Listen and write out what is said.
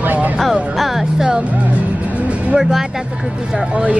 Oh, so we're glad that the cookies are all